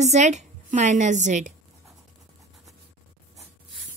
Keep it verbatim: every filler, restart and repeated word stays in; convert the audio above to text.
Z minus Z.